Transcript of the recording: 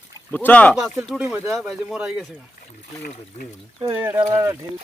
বুঝছা? Basil টুটি মধ্যে ভাই যে মরাই গেছে।